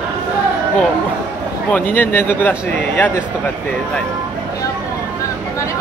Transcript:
もう2年連続だし嫌ですとかってない？いや、もう慣れ。